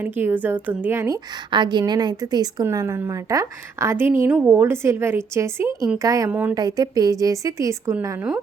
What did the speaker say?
Use అవుతుంది అని ఆ గిన్నెనైతే తీసుకున్నాను అనమాట. అది నేను ఓల్డ్ సిల్వర్ ఇచ్చేసి ఇంకా అమౌంట్ అయితే పే చేసి తీసుకున్నాను.